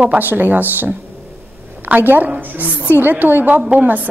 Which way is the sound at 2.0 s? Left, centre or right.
Right.